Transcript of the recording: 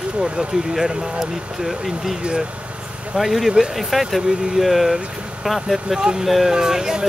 Worden dat jullie helemaal niet in die. Maar jullie hebben, in feite hebben jullie, ik praat net met een.